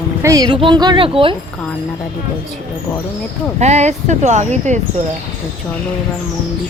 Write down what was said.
এই রূপঙ্কররা কই? কান্নাকাটি করছিল গরমে তো। হ্যাঁ এসছে তো, আগেই তো এসছে ওরা। তো চলো এবার মন্দির।